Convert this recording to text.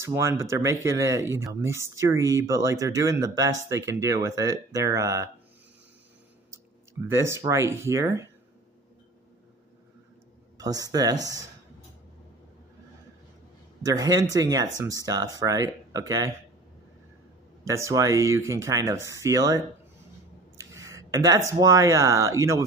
One, but they're making it, you know, mystery, but like they're doing the best they can do with it. They're this right here plus this. They're hinting at some stuff, right? Okay. That's why you can kind of feel it. And that's why, you know,